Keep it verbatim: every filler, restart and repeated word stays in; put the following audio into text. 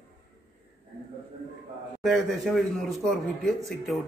ഏകദേശം എഴുന്നൂറ് square feet sit out.